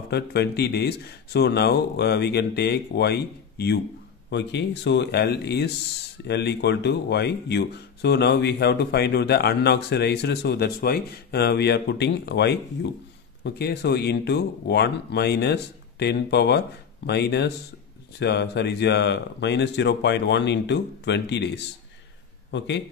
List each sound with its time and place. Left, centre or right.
0.1 s speech: left